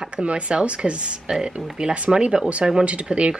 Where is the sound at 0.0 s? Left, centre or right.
Right.